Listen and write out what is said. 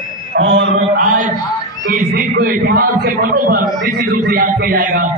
और आज इस दिन को इतिहास के पन्नों पर निश्चित रूप से याद किया जाएगा।